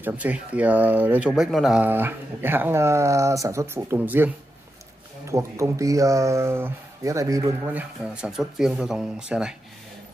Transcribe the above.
C thì Retrospect nó là một cái hãng sản xuất phụ tùng riêng thuộc công ty VSIP luôn các bác nhé, sản xuất riêng cho dòng xe này.